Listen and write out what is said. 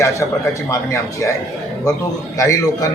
अशा प्रकारची मागणी आमची आहे. परंतु काही लोकांना.